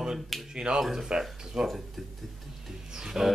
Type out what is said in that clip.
Machine Armor's effect as well.